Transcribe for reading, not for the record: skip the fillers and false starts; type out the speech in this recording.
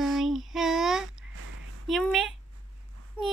ยฮะ ยิ้มไหม